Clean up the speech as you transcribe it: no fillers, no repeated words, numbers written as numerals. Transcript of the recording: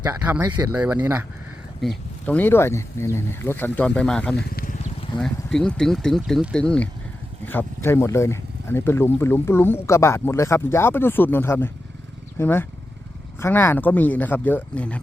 จะทำให้เสร็จเลยวันนี้นะ นี่ ตรงนี้ด้วยนี่นี่นี่นี่รถสัญจรไปมาครับนี่ เห็นไหมตึงตึงตึงตึงตึงนี่ นี่ครับใช่หมดเลยนี่อันนี้เป็นหลุมเป็นหลุมเป็นหลุมอุกกาบาตหมดเลยครับยาวไปจนสุดนู่นครับนี่ เห็นไหม ข้างหน้าก็มีอีกนะครับ เยอะนี่นะ